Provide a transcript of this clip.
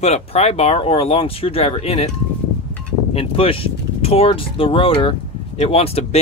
Put a pry bar or a long screwdriver in it and push towards the rotor. It wants to bend.